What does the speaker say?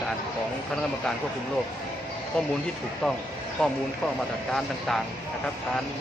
การของคณะกรรมการควบคุมโรค ข้อมูลที่ถูกต้องข้อมูลข้อมาตรการต่างๆนะครับการ